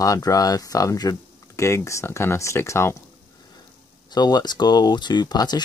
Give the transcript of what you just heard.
Hard drive, 500 gigs, that kind of sticks out. So let's go to partition.